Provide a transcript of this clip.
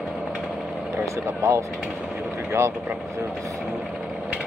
Travessia da Balsa, de Rodrigo Alva para Cruzeiro do Sul.